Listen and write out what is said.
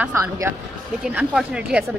आसान हो गया, लेकिन अनफॉर्चुनेटली ऐसा।